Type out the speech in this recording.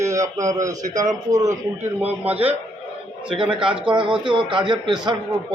আপনার সীতারামপুর কুলটির মাঝে সেখানে কাজ করা হতো, ও কাজের প্রেশার।